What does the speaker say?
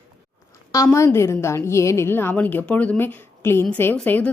அமர்ந்திருந்தான். ஏனெனில் அவன் எப்பொழுதுமே கிளீன் சேவ் செய்து.